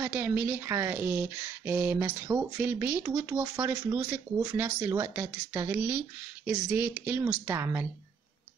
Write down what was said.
هتعملي مسحوق في البيت وتوفري فلوسك، وفي نفس الوقت هتستغلي الزيت المستعمل.